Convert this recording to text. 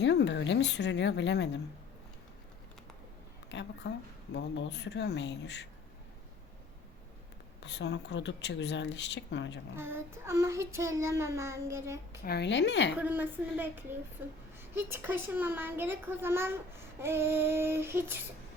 Böyle mi sürülüyor bilemedim. Gel bakalım. Bol bol sürüyor mu Eylül? Bu sonra kurudukça güzelleşecek mi acaba? Evet ama hiç ellememen gerek. Öyle mi? Kurumasını bekliyorsun. Hiç kaşımaman gerek. O zaman hiç.